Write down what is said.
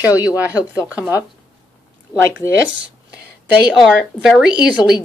Show you, I hope they'll come up like this. They are very easily